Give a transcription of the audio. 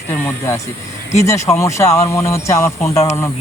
মধ্যে আছি। কি যে সমস্যা, আমার মনে হচ্ছে আমার ফোনটা হলো।